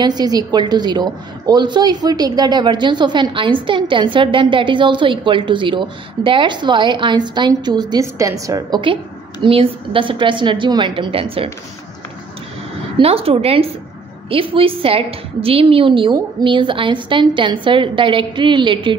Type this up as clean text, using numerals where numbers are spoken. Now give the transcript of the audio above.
Is equal to 0. Also, if we take the divergence of an Einstein tensor, then that is also equal to 0. That's why Einstein chose this tensor, okay, means the stress energy momentum tensor. Now students, if we set G mu nu means Einstein tensor directly related